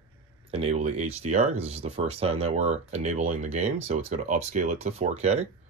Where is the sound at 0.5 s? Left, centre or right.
Centre.